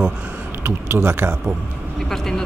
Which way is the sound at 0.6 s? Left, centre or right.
Right.